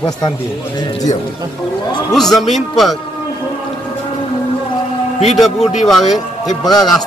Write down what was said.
कब्रिस्तान भी है। जी। उस ज़मीन पर PWD वाले एक बड़ा रास्ता।